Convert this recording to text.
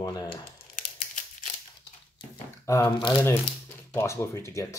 Wanna, I don't know if it's possible for you to get.